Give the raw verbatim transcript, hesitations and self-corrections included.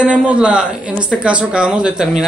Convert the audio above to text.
Tenemos la, en este caso acabamos de terminar.